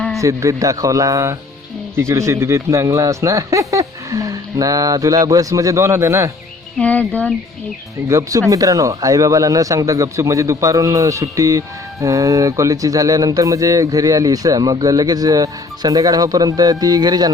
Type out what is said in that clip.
शेतबेत दाखवला, तिकडे शेतबेत नांगलास ना. ना तुला बस म्हणजे दोन होते ना? दोन एक. गपचूप मित्रांनो, आईबाबाला न सांगता गपचूप म्हणजे दुपारून सुट्टी कॉलेजची झाल्यानंतर म्हणजे घरी आली मग लगेच संध्याकाळ होईपर्यंत ती घरी जाणार.